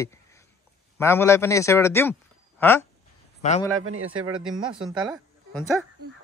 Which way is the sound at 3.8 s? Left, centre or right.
Right.